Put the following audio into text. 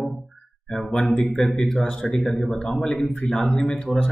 1 week पर फिर थोड़ा स्टडी करके बताऊंगा, लेकिन फिलहाल के लिए मैं थोड़ा सा।